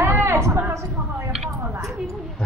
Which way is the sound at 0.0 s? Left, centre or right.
Right.